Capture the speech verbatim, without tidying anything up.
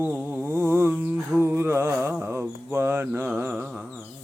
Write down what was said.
বন্ধু রাব্বানা।